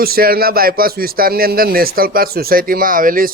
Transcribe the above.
શહેરના બાયપાસ વિસ્તારની અંદર નેશનલ પાર્ક સોસાયટીમાં આવેલી.